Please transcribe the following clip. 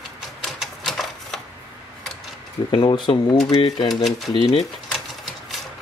You can also move it and then clean it.